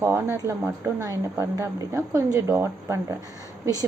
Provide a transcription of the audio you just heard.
கார்னரில் மட்டும் நான் என்ன பண்ணுறேன் அப்படின்னா கொஞ்சம் டாட் பண்ணுறேன். விஷு.